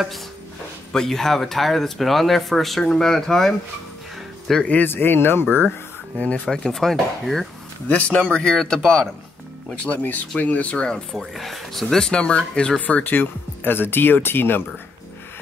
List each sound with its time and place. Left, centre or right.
0.9 s speech: centre
4.6 s speech: left
6.1 s speech: centre
7.9 s speech: centre
9.8 s speech: left
11.1 s speech: centre; by 14.6 s left